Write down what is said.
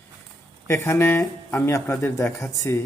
এখানে আমি আপনাদের দেখাচ্ছি।